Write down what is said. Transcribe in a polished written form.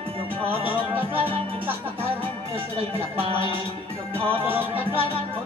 យកអត្រកតែខ្លាំងដាក់តែទៅស្ដីសបាយយកអត្រកតែខ្លាំង។